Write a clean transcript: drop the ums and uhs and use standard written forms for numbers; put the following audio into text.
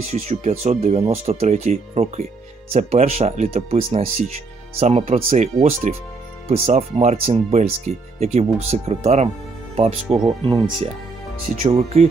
1593 роки. Це перша літописна Січ. Саме про цей острів писав Марцін Бельський, який був секретарем папського нунція. Січовики.